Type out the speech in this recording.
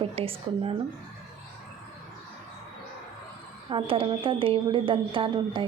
పెట్టేసుకున్నాను. ఆ తర్వాత దేవుడి దంతాలు ఉంటాయి.